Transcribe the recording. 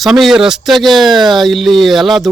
ಸ್ವಾಮಿ, ಈ ರಸ್ತೆಗೆ ಇಲ್ಲಿ ಎಲ್ಲ.